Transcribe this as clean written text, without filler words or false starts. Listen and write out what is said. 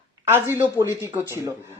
আজিলো Politico ছিল।